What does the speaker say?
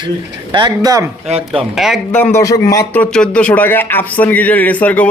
একদম। একদম। একদম দর্শক, মাত্র 1400 টাকা আফসান গিজের রেসার।